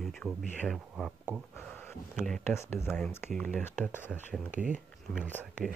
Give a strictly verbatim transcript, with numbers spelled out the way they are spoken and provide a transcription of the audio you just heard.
जो भी है वो आपको लेटेस्ट डिज़ाइंस की, लेटेस्ट फैशन की मिल सके।